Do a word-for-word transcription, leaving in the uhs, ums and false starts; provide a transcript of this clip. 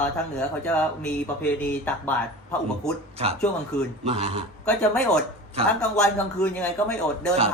ทางเหนือเขาจะมีประเพณีตักบาตรพระอุปคุต ครับ ช่วงกลางคืน มาหาฮะ ก็จะไม่อด ครับ ทั้งกลางวันกลางคืนยังไงก็ไม่อดเดิน ครับ